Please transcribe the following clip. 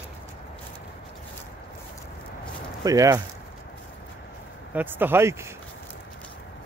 But yeah, that's the hike.